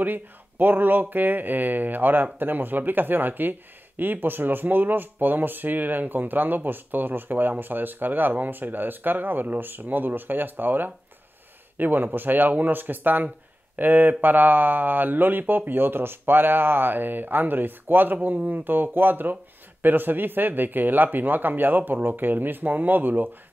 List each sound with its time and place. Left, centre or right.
0.0 s speech: right